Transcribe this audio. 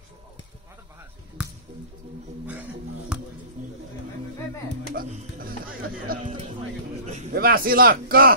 Hyvä silakka!